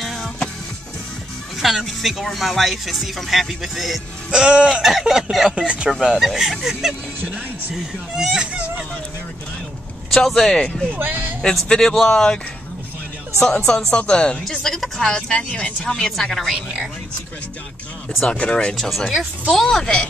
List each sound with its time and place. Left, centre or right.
0.0 s music: centre
1.6 s speech: centre
4.3 s speech: centre
4.8 s speech: centre
8.5 s music: right
10.1 s speech: centre
10.9 s speech: right
11.7 s speech: centre
13.4 s speech: centre
15.1 s speech: left
18.3 s speech: left
18.8 s speech: centre
19.5 s speech: centre